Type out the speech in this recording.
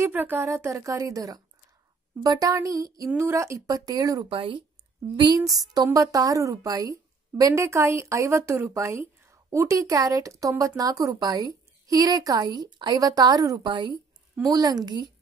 ಈ ಪ್ರಕಾರ ತರಕಾರಿ ದರ: ಬಟಾಣಿ 227 ರೂಪಾಯಿ, ಬೀನ್ಸ್ 96 ರೂಪಾಯಿ, ಬೆಂಡೆಕಾಯಿ 50 ರೂಪಾಯಿ, ಊಟಿ ಕ್ಯಾರೆಟ್ 94 ರೂಪಾಯಿ, ಹೀರೆಕಾಯಿ 56 ರೂಪಾಯಿ, ಮೂಲಂಗಿ.